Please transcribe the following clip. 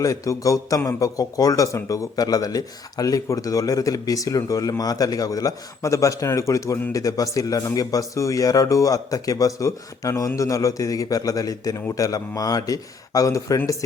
ಇತ್ತು. ಗೌತಮ್ ಎಂಬ cold house ಉಂಟು ಪೆರ್ಲದಲ್ಲಿ, ಅಲ್ಲಿ ಕುಡಿದದ್ದು. ಒಳ್ಳೆ ರೀತಿಯಲ್ಲಿ ಬಿಸಿಲುಂಟು, ಒಳ್ಳೆ ಮಾತಾಡ್ಲಿಕ್ಕೆ ಆಗುದಿಲ್ಲ. ಮತ್ತು ಬಸ್ ಸ್ಟ್ಯಾಂಡಲ್ಲಿ ಕುಳಿತುಕೊಂಡಿದ್ದೆ, ಬಸ್ ಇಲ್ಲ ನಮಗೆ. ಬಸ್ಸು 2:10ಕ್ಕೆ ಬಸ್ಸು, ನಾನು 1:45ಕ್ಕೆ ಪೆರ್ಲದಲ್ಲಿ ಇದ್ದೇನೆ. ಊಟ ಎಲ್ಲ ಮಾಡಿ ಆಗ ಒಂದು ಫ್ರೆಂಡ್.